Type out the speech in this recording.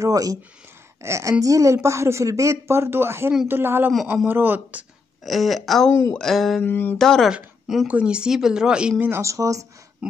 الرائي. قنديل البحر في البيت برضو أحيانا بيدل على مؤامرات أو ضرر ممكن يصيب الرائي من أشخاص.